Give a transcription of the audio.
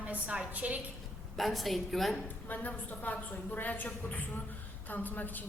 Sait Çelik. Ben Sait Güven. Ben de Mustafa Aksoy. Buraya çöp kutusunu tanıtmak için.